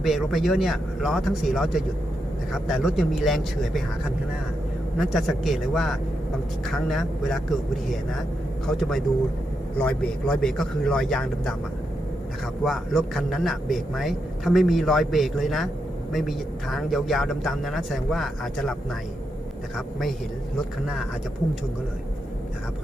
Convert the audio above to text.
เบรกลงไปเยอะเนี่ยล้อทั้ง4ล้อจะหยุดนะครับแต่รถยังมีแรงเฉื่อยไปหาคันข้างหน้านั้นจะสังเกตเลยว่าบางครั้งนะเวลาเกิดอุบัติเหตุนะเขาจะมาดูรอยเบรกรอยเบรกก็คือรอยยางดำๆอ่ะ นะครับว่ารถคันนั้นอ่ะเบรกไหมถ้าไม่มีรอยเบรกเลยนะ ไม่มีทางยาวๆดำๆนะแสดงว่าอาจจะหลับในนะครับไม่เห็นรถข้างหน้าอาจจะพุ่งชนก็เลยนะครับ.